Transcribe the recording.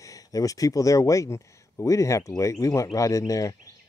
There was people there waiting, but we didn't have to wait. We went right in there.